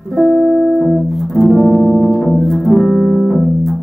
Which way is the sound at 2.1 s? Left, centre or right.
Centre.